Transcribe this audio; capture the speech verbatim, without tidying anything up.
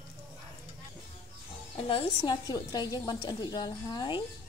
ឥឡូវស្ងោរជ្រក់ត្រីយើងបានឆ្អិនរួចរាល់ហើយ។